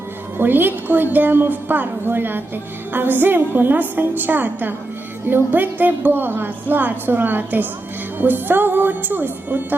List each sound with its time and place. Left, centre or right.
0.3 s a woman's voice: right